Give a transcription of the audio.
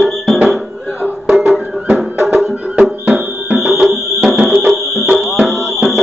(no speech)